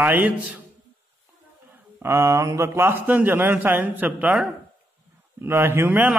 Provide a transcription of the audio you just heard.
Eyes. The class 10 general science chapter, the human.